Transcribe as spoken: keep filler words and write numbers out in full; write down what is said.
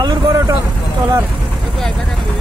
বালুর বড় ট্রলার।